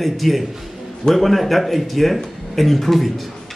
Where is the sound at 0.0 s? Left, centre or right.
Centre.